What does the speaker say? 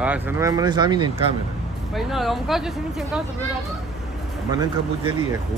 Hai să nu mai mănânci la mine în cameră. Păi nu, eu am mâncat eu semințe în casă vreodată. Mănâncă butelie cu